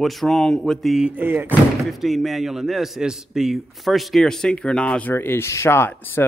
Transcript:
What's wrong with the AX15 manual in this is the first gear synchronizer is shot. So